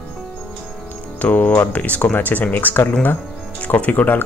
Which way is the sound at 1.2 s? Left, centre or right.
Left.